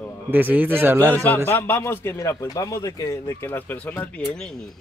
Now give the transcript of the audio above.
Decidiste hablar sobre eso. Vamos que, mira, pues vamos de que las personas vienen.